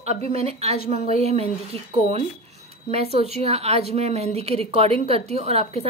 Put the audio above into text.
अभी मैंने आज मंगवाई है मेहंदी की कोन। मैं सोच रही हूँ आज मैं मेहंदी की रिकॉर्डिंग करती हूँ और आपके साथ।